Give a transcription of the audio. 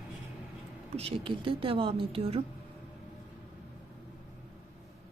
Bu şekilde devam ediyorum.